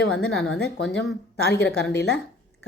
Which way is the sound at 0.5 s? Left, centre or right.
Left.